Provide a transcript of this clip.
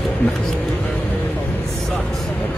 Sucks.